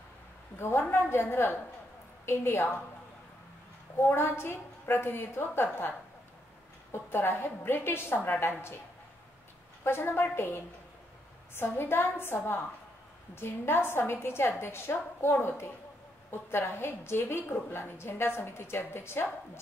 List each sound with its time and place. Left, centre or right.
0.6 s a woman's voice: left
4.0 s a woman's voice: left
9.8 s a woman's voice: left